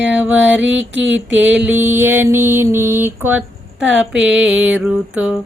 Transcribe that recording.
ఎవరికి తెలియని నీ కొత్త పేరుతో.